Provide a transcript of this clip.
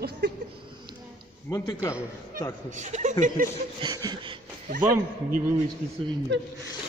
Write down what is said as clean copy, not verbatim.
Монте-Карло, так. Вам невеличкий сувенір.